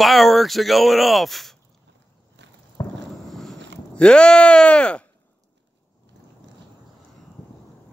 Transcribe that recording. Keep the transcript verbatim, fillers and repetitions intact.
Fireworks are going off. Yeah!